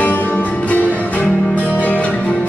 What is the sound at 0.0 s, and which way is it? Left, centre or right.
Music, left.